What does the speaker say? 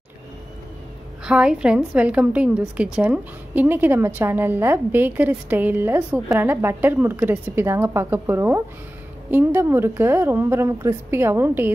Hi friends, welcome to Indu's kitchen. இன்றைக்கி நம்ம சேனலில் பேக்கரி ஸ்டைலில் சூப்பரான பட்டர் முறுக்கு ரெசிபி தாங்க பார்க்க போகிறோம். இந்த முறுக்கு ரொம்ப ரொம்ப கிறிஸ்பியாகவும்